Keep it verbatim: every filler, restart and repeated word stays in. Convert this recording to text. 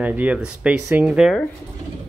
Idea of the spacing there.